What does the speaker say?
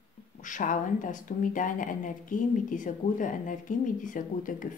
Schauen, dass du mit deiner Energie, mit dieser guten Energie, mit dieser guten Gefühl,